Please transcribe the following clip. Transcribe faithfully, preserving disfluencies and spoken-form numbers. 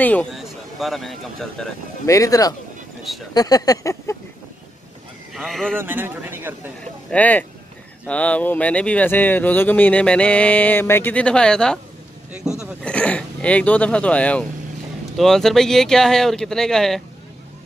नहीं हो? नहीं सर, बारह महीने काम चलता रहता है। मेरी तरह। अच्छा। हाँ, रोज़ महीने में छुट्टी नहीं करते हैं। हैं? हाँ, वो मैंने भी वैसे रोज़ों के महीने मैंने मैं कितनी दफ़ा आया था? एक दो दफ़ा तो। एक दो दफ़ा तो आया हूँ। तो अंसर भाई, ये क्या है और कितने का है?